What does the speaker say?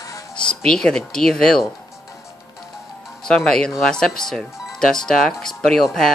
Speak of the devil. I was talking about you in the last episode. Dustox, buddy old pal.